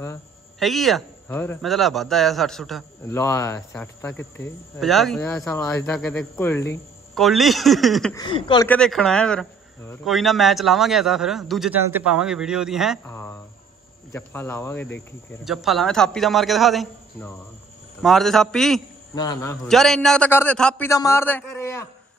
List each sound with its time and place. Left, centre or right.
0.0 s speech: centre
8.1 s a man's voice: centre
8.6 s speech: centre
13.0 s a sound: centre
14.1 s a man's voice: centre
19.1 s a man's voice: centre